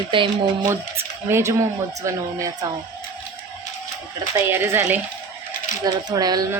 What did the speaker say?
ते मोमोज, व्हेज मोमोज बनवण्याचा. इकडं तयारी झाली. जरा थोड्या वेळ.